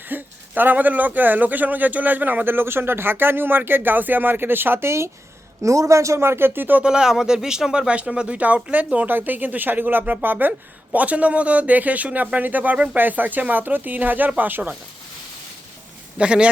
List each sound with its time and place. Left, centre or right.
0.1 s speech: right
5.6 s speech: right
6.8 s speech: centre; by 14.8 s right
16.1 s speech: centre